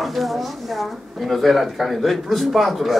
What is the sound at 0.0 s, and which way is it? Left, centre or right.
Speech, centre.